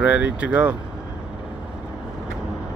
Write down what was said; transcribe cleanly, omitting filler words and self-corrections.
Ready to go.